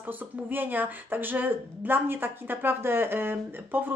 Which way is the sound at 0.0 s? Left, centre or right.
Right.